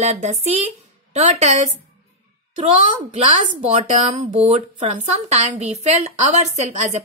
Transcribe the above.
The sea turtles through glass bottom boat. From some time we felt ourselves as a